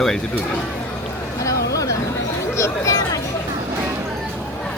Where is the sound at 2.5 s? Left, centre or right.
Left.